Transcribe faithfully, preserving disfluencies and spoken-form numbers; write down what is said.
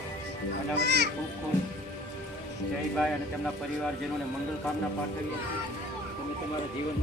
આના વતી ખૂબ ખૂબ જયભાઈ અને તેમના પરિવારજનોને મંગલ કામના પાઠવીએ છીએ. તમે તમારા જીવન.